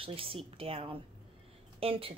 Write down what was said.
Actually seep down into